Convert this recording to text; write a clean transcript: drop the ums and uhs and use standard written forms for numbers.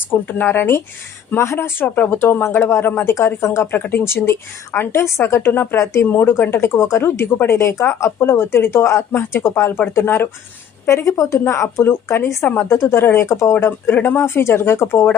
చేసుకుంటున్నారని మహారాష్ట్ర ప్రభుత్వం మంగళవారం అధికారికంగా ప్రకటించింది. అంటే సగటున ప్రతి 3 గంటలకు ఒకరు దిగుబడి లేక అప్పుల ఒత్తిడితో ఆత్మహత్యకు పాల్పడుతున్నారు. పెరిగిపోతున్న అప్పులు, కనీస మద్దతు ధర లేకపోవడం, రుణమాఫీ జరగకపోవడం.